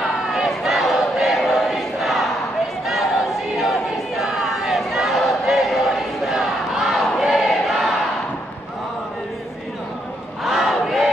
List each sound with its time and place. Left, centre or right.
0.3 s crowd: centre
3.5 s a sound: centre
10.4 s battle cry: centre